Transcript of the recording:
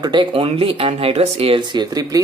To take only anhydrous AlCl3. Please